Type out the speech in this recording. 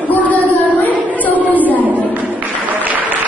Burada görmek çok güzel.